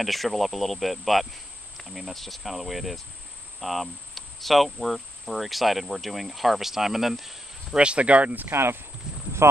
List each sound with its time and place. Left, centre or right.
0.0 s speech: centre
7.7 s speech: right
8.5 s speech: right
9.1 s boat: centre